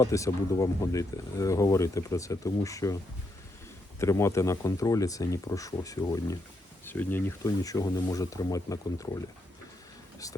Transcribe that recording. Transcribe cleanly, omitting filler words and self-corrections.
Буду вам говорити про це, тому що тримати на контролі — це ні про що сьогодні. Сьогодні ніхто нічого не може тримати на контролі.